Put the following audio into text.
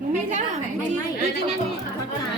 มีแล้วไม่ ที่นั่นนี่